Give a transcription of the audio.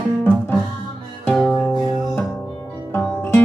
I'm in love with you.